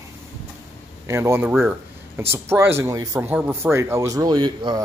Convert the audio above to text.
And on the rear. And surprisingly, from Harbor Freight, I was really